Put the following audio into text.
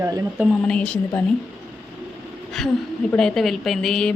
మొత్తం అమ్మనే చేసింది పని. ఇప్పుడైతే వెళ్ళిపోయింది.